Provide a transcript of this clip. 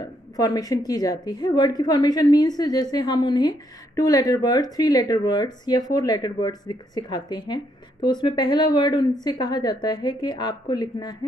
Formation की जाती है। वर्ड की फॉर्मेशन मीन्स जैसे हम उन्हें 2 letter word, 3 letter words या 4 लेटर वर्ड्स सिखाते हैं, तो उसमें पहला वर्ड उनसे कहा जाता है कि आपको लिखना है।